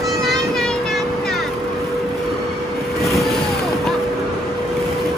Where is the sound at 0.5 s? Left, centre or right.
Centre.